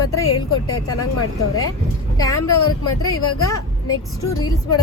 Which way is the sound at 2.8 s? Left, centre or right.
Left.